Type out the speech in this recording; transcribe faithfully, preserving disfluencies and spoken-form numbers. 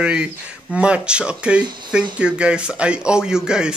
Much, okay? Thank you guys. I owe you guys.